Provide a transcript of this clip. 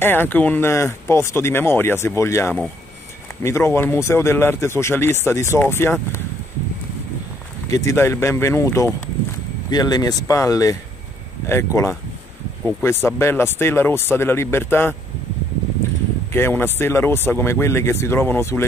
È anche un posto di memoria, se vogliamo. Mi trovo al Museo dell'Arte Socialista di Sofia, che ti dà il benvenuto qui alle mie spalle, eccola, con questa bella stella rossa della libertà, che è una stella rossa come quelle che si trovano sulle